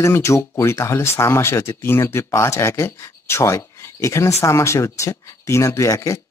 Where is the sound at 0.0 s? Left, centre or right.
Left.